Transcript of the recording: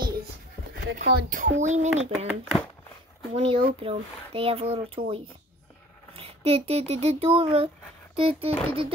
These. They're called Toy Mini Brands. When you open them, they have little toys. Dora.